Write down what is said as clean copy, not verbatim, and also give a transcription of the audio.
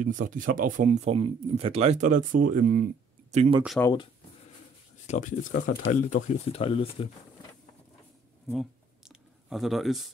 Wie gesagt, ich habe auch im Vergleich da dazu im Ding mal geschaut. Ich glaube, hier ist gar keine Teile, doch hier ist die Teileliste. Ja. Also da ist